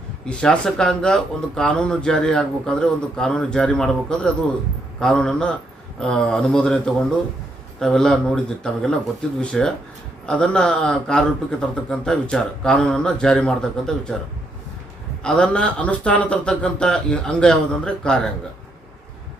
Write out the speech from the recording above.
ಈ ಶಾಸಕಾಂಗ ಒಂದು ಕಾನೂನು ಜಾರಿ ಆಗಬೇಕಾದ್ರೆ, ಒಂದು ಕಾನೂನು ಜಾರಿ ಮಾಡಬೇಕಾದ್ರೆ ಅದು ಕಾನೂನನ್ನು ಅನುಮೋದನೆ ತಗೊಂಡು, ತಾವೆಲ್ಲ ನೋಡಿದ್ದು, ತಮಗೆಲ್ಲ ಗೊತ್ತಿದ್ದ ವಿಷಯ. ಅದನ್ನು ಕಾರ್ಯರೂಪಕ್ಕೆ ತರ್ತಕ್ಕಂಥ ವಿಚಾರ, ಕಾನೂನನ್ನು ಜಾರಿ ಮಾಡ್ತಕ್ಕಂಥ ವಿಚಾರ. ಅದನ್ನು ಅನುಷ್ಠಾನ ತರ್ತಕ್ಕಂಥ ಈ ಅಂಗ ಯಾವುದಂದರೆ ಕಾರ್ಯಾಂಗ.